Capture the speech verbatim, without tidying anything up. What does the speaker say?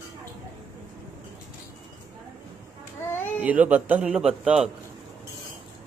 ये लो बत्तख ले लो बत्तख।